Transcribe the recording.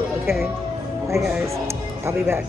Okay? Bye, guys. I'll be back.